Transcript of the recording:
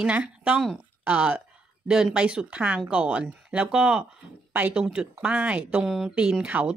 นะต้อง เดินไปสุดทางก่อน แล้วก็ไปตรงจุดป้ายตรงตีนเขา